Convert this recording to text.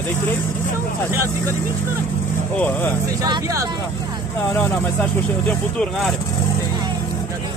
Dei 3. Então, você já fica limite, cara. Ô, você já é viado. Não, mas você acha que eu tenho futuro na área? Tem.